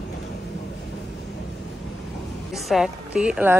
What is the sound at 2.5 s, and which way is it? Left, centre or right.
A woman's voice, centre.